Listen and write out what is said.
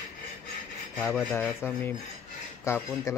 10 bye 10चा मी कापून त्याला.